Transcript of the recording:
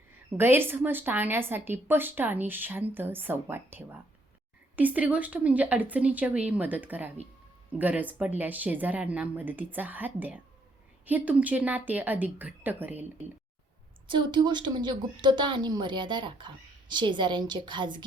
गैरसमज टाळण्यासाठी स्पष्ट आणि शांत संवाद ठेवा. तिसरी गोष्ट म्हणजे अडचणीच्या वेळी मदत करावी. गरज पडल्यास शेजाऱ्यांना मदतीचा हात द्या. हे तुमचे नाते अधिक घट्ट करेल. चौथी गोष्ट म्हणजे गुप्तता आणि मर्यादा राखा. शेजाऱ्यांचे खाजगी